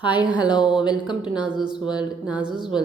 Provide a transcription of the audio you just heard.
Hi, hello, welcome to Nazu's World. Nazu's.